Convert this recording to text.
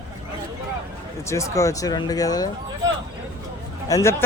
ఇది చూసుకోవచ్చు రెండు గేదెలు. ఏం చెప్తారు?